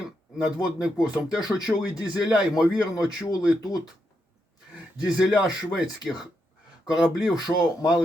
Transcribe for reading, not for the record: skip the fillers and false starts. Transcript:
Надводним курсом. Те, що чули дізеля, ймовірно, чули тут дізеля шведських кораблів, що мали.